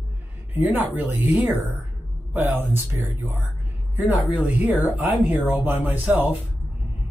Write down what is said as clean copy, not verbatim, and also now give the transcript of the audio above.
And you're not really here. Well, in spirit you are. You're not really here. I'm here all by myself.